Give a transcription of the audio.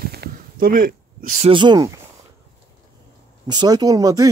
Tabi sezon müsait olmadı.